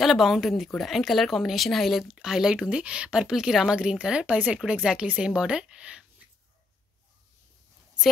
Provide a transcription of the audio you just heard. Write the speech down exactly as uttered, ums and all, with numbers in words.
చాలా బాగుంటుంది కూడా. And colour combination highlight highlight ఉంది. పర్పుల్కి రామా గ్రీన్ కలర్, పై సైడ్ కూడా exactly same border.